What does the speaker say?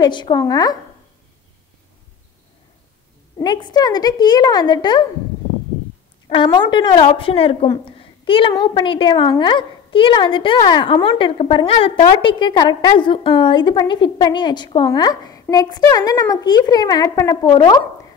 வச்சுக்கோங்க. நெக்ஸ்ட்டு வந்துட்டு கீழே வந்துட்டு அமௌண்ட்டுன்னு ஒரு ஆப்ஷன் இருக்கும். கீழே மூவ் பண்ணிகிட்டே வாங்க. கீழே வந்துட்டு அமௌண்ட் இருக்குது பாருங்கள், அதை 30க்கு கரெக்டாக இது பண்ணி ஃபிட் பண்ணி வச்சுக்கோங்க. நெக்ஸ்ட்டு வந்து நம்ம key frame add பண்ண போகிறோம்.